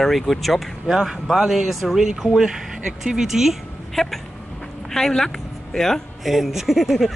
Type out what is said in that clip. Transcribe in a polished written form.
Very good job. Yeah, Bali is a really cool activity. Hep. Hi, Luck. Yeah, and.